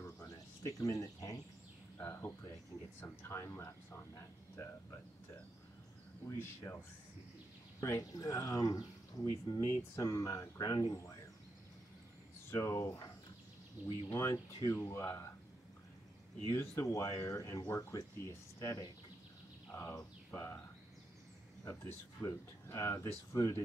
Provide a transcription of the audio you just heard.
We're going to stick them in the tank. Hopefully I can get some time lapse on that, but we shall see. Right, we've made some grounding wire. So we want to use the wire and work with the aesthetic of this flute. This flute